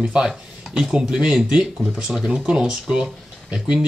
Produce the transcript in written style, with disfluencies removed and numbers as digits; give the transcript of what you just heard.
Mi fai i complimenti come persona che non conosco e quindi.